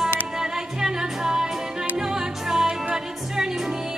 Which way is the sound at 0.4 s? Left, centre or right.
Centre.